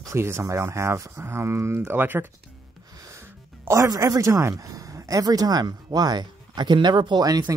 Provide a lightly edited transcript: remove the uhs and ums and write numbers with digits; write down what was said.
Please, something I don't have. Electric? Oh, every time. Every time. Why? I can never pull anything.